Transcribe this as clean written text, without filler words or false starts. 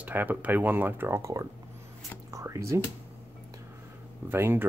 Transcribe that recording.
Tap it, pay 1 life, draw a card. Crazy. Vein.